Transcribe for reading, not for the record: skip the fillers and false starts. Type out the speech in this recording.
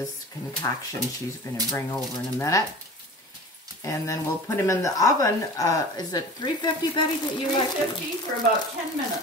This concoction she's going to bring over in a minute. And then we'll put them in the oven. Is it 350, Betty, that you like? 350 for about 10 minutes.